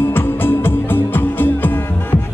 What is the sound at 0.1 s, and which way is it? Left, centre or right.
Music, left.